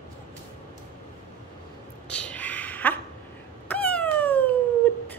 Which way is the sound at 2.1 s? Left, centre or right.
Centre.